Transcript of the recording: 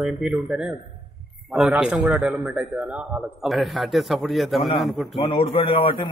ఎంపీలు ఉంటేనే మన రాష్ట్రం కూడా డెవలప్మెంట్ అవుతుంది అని ఆలోచన. అటే సపోర్ట్ చేద్దామని అనుకుంటున్నాను. మొన్న ఓడిపోయాడు కాబట్టి.